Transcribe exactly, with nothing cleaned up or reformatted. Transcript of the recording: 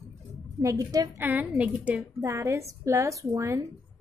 Negative and negative, that is plus one.